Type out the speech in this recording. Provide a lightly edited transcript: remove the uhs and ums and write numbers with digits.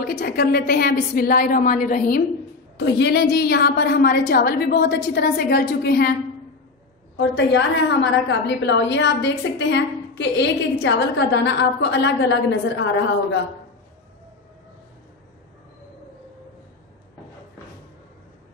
के चेक कर लेते हैं। बिस्मिल्लाहिर्रहमानिर्रहीम। तो ये लें जी, यहाँ पर हमारे चावल भी बहुत अच्छी तरह से गल चुके हैं और तैयार है हमारा काबुली पुलाव। ये आप देख सकते हैं कि एक एक चावल का दाना आपको अलग अलग नजर आ रहा होगा।